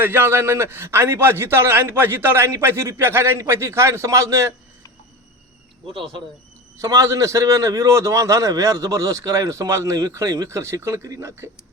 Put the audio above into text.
જ્યાં જાય ને આની પાસે જીતાડે, આની પાસે જીતાડે, આની પાસેથી રૂપિયા ખાય, આની પાસેથી ખાય ને સમાજને સર્વેને વિરોધ, વાંધાને વેર જબરજસ્ત કરાવીને સમાજને વિખણી વિખર શીખણ કરી નાખે.